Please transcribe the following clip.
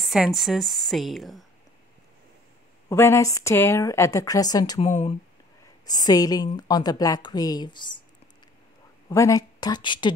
Senses sail. When I stare at the crescent moon sailing on the black waves, when I touch the